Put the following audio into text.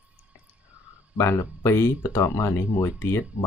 បានលើ2បន្ទាប់មកនេះមួយទៀត។